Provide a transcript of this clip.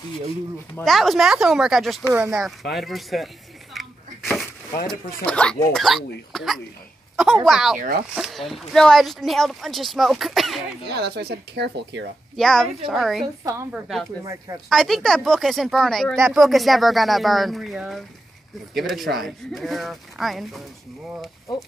Be eluded with money. That was math homework I just threw in there. Find a percent. Find a percent. Whoa, holy, holy. Oh, wow. Kira. No, I just inhaled a bunch of smoke. Yeah, that's why I said careful, Kira. Yeah, I'm sorry. So somber about this. I think that book isn't burning. That book is never gonna burn. Give it a try. Fine. Oh.